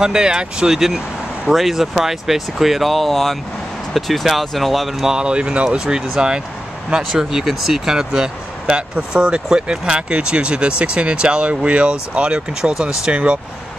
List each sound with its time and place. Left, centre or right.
0.0 s speech: centre
0.7 s vehicle: centre
1.5 s speech: centre; by 13.4 s right